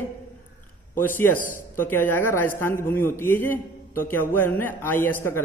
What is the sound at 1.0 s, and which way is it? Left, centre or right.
A man's voice, centre.